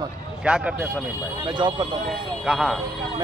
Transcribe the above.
क्या करते हैं शमीम भाई? मैं जॉब करता हूँ। कहाँ? मैं